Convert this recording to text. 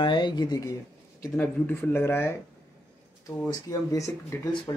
है। ये देखिए कितना ब्यूटीफुल लग रहा है। तो इसकी हम बेसिक डिटेल्स पढ़।